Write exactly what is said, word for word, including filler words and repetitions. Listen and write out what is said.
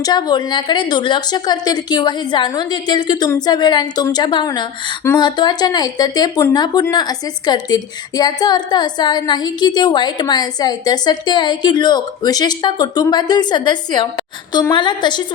तुमच्या बोलण्याकडे दुर्लक्ष करतील किंवा हे जाणवून देतील की तुमचा वेळ आणि तुमच्या भावना महत्त्वाच्या नाहीत, तर ते पुन्हा पुन्हा असेच करतील. याचा अर्थ असा नाही की ते वाईट माणसे आहेत, तर सत्य आहे की लोक, विशेषतः कुटुंबातील सदस्य, तुम्हाला तशीच.